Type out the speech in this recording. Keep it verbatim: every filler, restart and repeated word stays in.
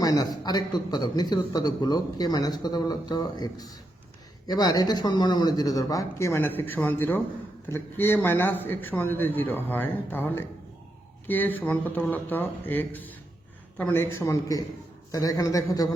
Minus আরেকটা উৎপাদক, নিচের উৎপাদকগুলো কে মাইনাস কত বলতো? এক্স। এবার এটা সমান মনে মনে জিরো ধরবা, কে মাইনাস এক্স সমান জিরো। তাহলে কে মাইনাস এক্স সমান যদি জিরো হয়, তাহলে কে সমান কত বলতো? এক্স। তার মানে এক্স সমান কে। তাহলে এখানে দেখো, যখন।